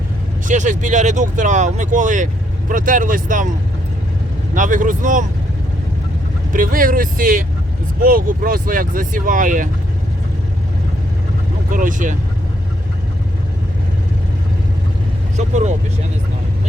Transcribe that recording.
Ще щось біля редуктора у Миколи протерлось там на вигрузному. При вигрузці збоку просто як засіває. Ну, коротше, що поробиш, я не знаю. Ми